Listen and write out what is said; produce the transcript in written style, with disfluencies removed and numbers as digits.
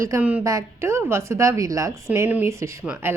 Welcome back to Vasudha vlogs. నేను మీ సుష్మా. ఎలా